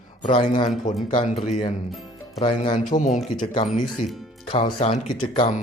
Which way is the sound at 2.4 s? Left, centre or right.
Left.